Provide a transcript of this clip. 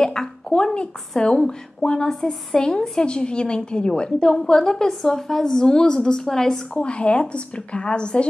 A conexão com a nossa essência divina interior. Então, quando a pessoa faz uso dos florais corretos para o caso, seja